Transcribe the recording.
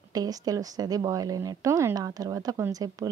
Taste తెలుస్తుంది boil అయినట్టు. And ఆ తర్వాత కొంతసేపు.